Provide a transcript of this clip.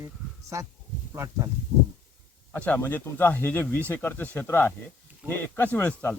7 plot चालते पूर्ण. अच्छा, म्हणजे तुमचा हे जे 20 एकरचं क्षेत्र आहे हे एकाच वेळेस चालतं.